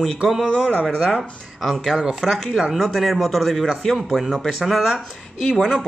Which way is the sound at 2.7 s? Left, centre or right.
Centre.